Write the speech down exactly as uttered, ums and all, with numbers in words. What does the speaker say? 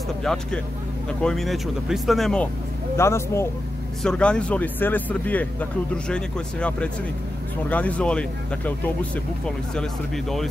Pljačke na koju mi nećemo da pristanemo. Danas smo se organizovali iz cele Srbije, dakle udruženje koje sam ja predsednik, smo organizovali, dakle, autobuse bukvalno iz cele Srbije i doveli.